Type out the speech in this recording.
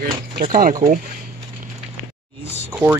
They're kind of cool. Core.